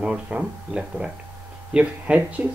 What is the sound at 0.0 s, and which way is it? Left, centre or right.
Speech, centre.